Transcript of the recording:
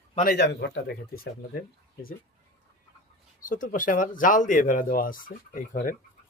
মানে এই যে আমি ঘরটা দেখাইতেছি আপনাদের, এই যে চতুর্পাশে আমার জাল দিয়ে বেড়া দেওয়া আছে এই ঘরে।